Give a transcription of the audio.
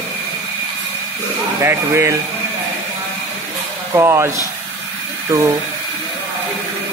That will cause to.